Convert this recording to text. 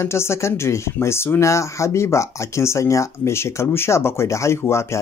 Makarantar sakandare mai suna Habiba Akinsanya mai shekaru 17 da haihuwa.